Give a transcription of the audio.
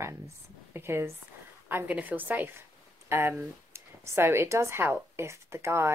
Friends because I'm going to feel safe. So it does help if the guy